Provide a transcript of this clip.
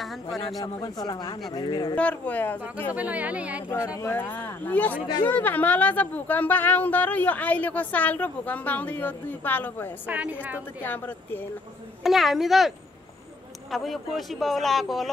डर भयो हजुर, यो मलाई त भूकम्प आउँदा र यो अहिलेको साल र भूकम्प आउँदा यो दुई पालो भयो सर, त्यस्तो त त्यहाँबाट थिएन। अनि हामी त अब यो कोसी बाउलाएको होला।